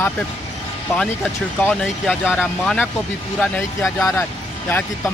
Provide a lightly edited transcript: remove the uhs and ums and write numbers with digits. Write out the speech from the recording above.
यहाँ पे पानी का छिड़काव नहीं किया जा रहा, मानक को भी पूरा नहीं किया जा रहा है। यहाँ की।